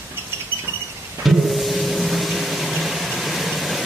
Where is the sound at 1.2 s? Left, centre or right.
Centre.